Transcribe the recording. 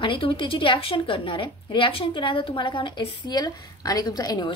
आणि तुम्ही त्याची रिॲक्शन करणार आहे. रिॲक्शन केल्यानंतर तुम्हाला काय होणार? HCl आणि तुमचा NaOH.